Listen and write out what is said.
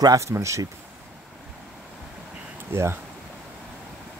Craftsmanship. Yeah.